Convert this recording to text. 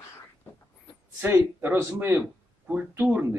Цей розмив культурний.